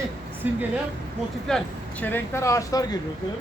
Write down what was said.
Simgeleyen motifler, çelenkler, ağaçlar görüyoruz.